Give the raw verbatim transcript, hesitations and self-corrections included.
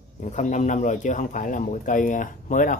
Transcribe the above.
Không năm năm rồi chứ không phải là một cái cây mới đâu.